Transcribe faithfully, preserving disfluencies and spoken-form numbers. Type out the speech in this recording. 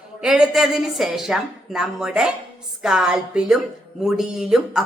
എടുത്തതിന് ശേഷം നമ്മുടെ സ്കാൽപ്പിലും മുടിയിലും.